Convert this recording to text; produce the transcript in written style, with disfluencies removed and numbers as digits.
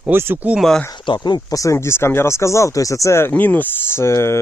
Ось у кума, так, ну, по своїм дискам я розказав, тобто це мінус.